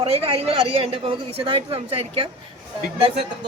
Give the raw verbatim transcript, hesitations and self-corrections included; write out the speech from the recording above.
കുറേ കാര്യങ്ങൾ അറിയാനുണ്ട്. അപ്പൊ നമുക്ക് വിശദമായിട്ട് സംസാരിക്കാം. Big boss.